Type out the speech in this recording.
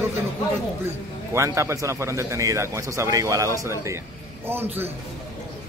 Que no cumple cumplir. ¿Cuántas personas fueron detenidas con esos abrigos a las 12 del día? 11.